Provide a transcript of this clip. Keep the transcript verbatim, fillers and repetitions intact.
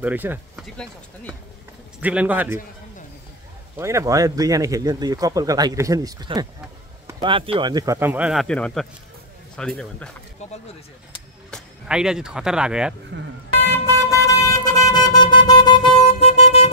रहेछ। जिपलाइन सस्तो नि। जिपलाइन कसरी होइन भयो, दुईजना खेल्यो नि त, यो कपालको लागि रहेछ नि स्पेसल। आत्तियो भने चाहिँ खतम भयो, आत्तिएन भने त सजिलै भयो नि त। कपाल पो रहेछ। आइडिया चाहिँ खतरा लाग्यो यार।